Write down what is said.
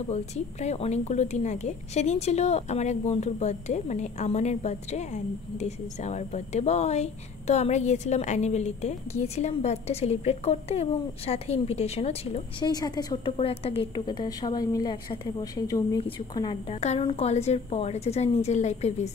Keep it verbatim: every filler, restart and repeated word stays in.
বলছি প্রায় অনেকগুলো দিন আগে। সেদিন ছিল আমার এক বন্ধুর বার্থডে, মানে আমানের birthday, and this is our birthday boy. তো আমরা গিয়েছিলাম অ্যানিবেলিতে, গিয়েছিলাম বার্থডে সেলিব্রেট করতে এবং সাথে ইনভিটেশনও ছিল। সেই সাথে ছোট্ট করে একটা গেট টুগেদার, সবাই মিলে একসাথে বসে জমিয়ে কিছুক্ষণ আড্ডা, কারণ কলেজের পর যে যার নিজের লাইফে বিজি।